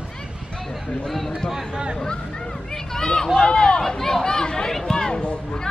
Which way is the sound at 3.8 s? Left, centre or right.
Centre.